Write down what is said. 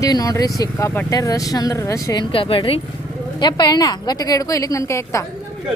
ನೋಡ್ರಿ, ಸಿಕ್ಕಾಪಟ್ಟೆ ರಶ್ ಅಂದ್ರೆ ರಶ್, ಏನು ಕೇಳಬೇಡ್ರಿ. ಯಪ್ಪ ಎಣ್ಣ ಗಟ್ಟಿಗೆ ಹಿಡ್ಕೊ, ಇಲ್ಲಿಗೆ ನನ್ನ ಕೈ ಆಗ್ತಾ.